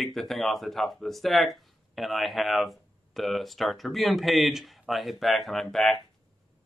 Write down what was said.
Take the thing off the top of the stack, and I have the Star Tribune page, and I hit back, and I'm back.